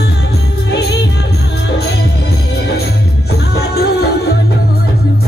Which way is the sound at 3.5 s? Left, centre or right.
Left.